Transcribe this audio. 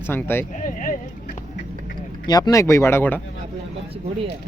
सांगताय. ये अपना एक भाई बडा घोडा. घोड़ी है.